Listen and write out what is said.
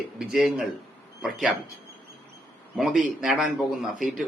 വിജയങ്ങൾ പ്രഖ്യാപിച്ചു. മോദി നേടാൻ പോകുന്ന സീറ്റുകൾ.